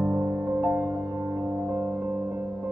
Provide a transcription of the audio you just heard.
(no speech)